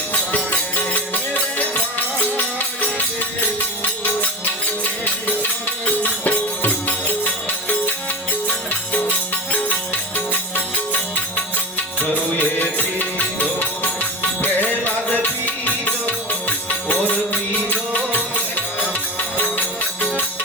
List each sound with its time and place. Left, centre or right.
0.1 s music: left
5.4 s music: left
8.4 s music: left
11.9 s music: left